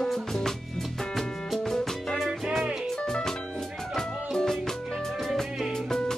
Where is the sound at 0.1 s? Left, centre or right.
Centre.